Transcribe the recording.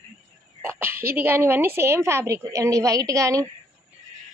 ఇది కానీ ఇవన్నీ same fabric and ఈ వైట్ కానీ.